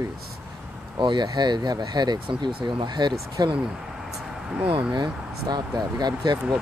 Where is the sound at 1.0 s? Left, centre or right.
Right.